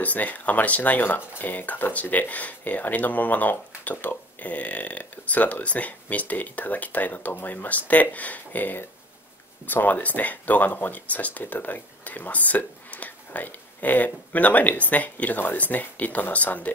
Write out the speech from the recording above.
ですね、あまりしないような形で、ありのままのちょっと、姿をですね、見せていただきたいなと思いまして、そのままですね、動画の方にさせていただいてます。はい。目の前にですね、いるのがですね、リトナさんで。